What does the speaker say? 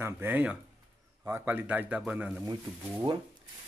Também, ó. Ó a qualidade da banana, muito boa.